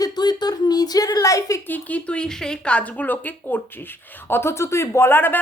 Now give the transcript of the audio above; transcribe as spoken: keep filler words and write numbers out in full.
তুই তোর নিজের লাইফে কি কি তুই সেই কাজগুলোকে করছিস, অথচ তুই বলার।